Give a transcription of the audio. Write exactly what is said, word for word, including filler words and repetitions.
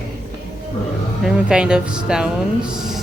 Different kind of stones.